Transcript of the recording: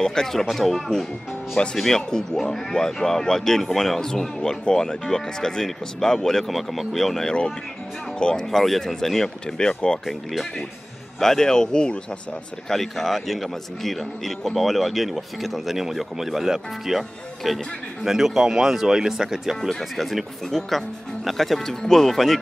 Wakati tunapata uhuru, kwa asilimia kubwa wageni kwa maana ya wazungu walikuwa wanajua kaskazini, kwa sababu waliweka makao makuu yao Nairobi, kwa walikuwa wanakuja Tanzania kutembea, kwa wakaingilia kule. Baada ya uhuru sasa, serikali ikajenga mazingira ili kwamba wale wageni wafike Tanzania moja kwa moja badala ya kufikia Kenya, na ndio kwa mwanzo wa ile saketi ya kule kaskazini kufunguka. Na kati ya vitu vikubwa vilivyofanyika.